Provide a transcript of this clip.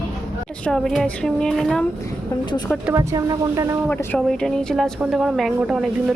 একটা strawberry ice cream নিয়ে নিলাম। আমি চুজ করতে পারছিলাম না কোনটা নেবো, বাট স্ট্রবেরিটা নিয়েছি লাস্ট পর্যন্ত, কারণ ম্যাঙ্গোটা অনেকদিন ধরে।